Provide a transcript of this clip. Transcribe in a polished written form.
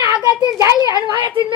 આગળથી જાલી અને વાંહેથી.